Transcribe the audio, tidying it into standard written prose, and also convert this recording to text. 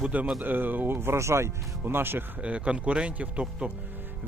Буде врожай у наших конкурентів, тобто.